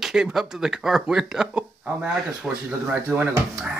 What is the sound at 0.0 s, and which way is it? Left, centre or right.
Speech, centre.